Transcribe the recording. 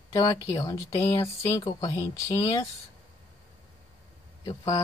Então, aqui, onde tem as 5 correntinhas, eu faço.